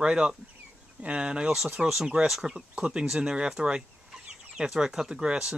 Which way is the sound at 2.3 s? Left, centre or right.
Centre.